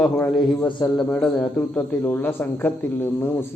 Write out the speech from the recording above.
അലൈഹി വസല്ലമയുടെ നേതൃത്വത്തിലുള്ള സംഘത്തിൽ നിന്ന്.